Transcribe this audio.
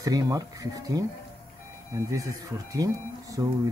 3 mark 15, and this is 14, so we